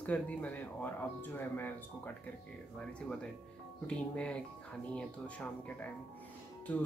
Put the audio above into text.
कर दी मैंने और अब जो है मैं उसको कट करके, ज़ाहिर सी बात है रूटीन में है कि खानी है तो शाम के टाइम। तो।